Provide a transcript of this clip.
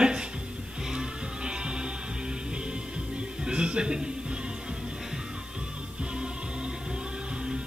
This is it?